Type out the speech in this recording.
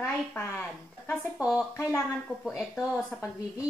Tripod. Kasi po, kailangan ko po ito sa pagbibideo.